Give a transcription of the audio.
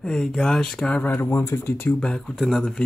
Hey guys, Skyrider 152 back with another video.